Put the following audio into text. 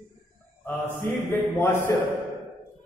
Seed get moisture.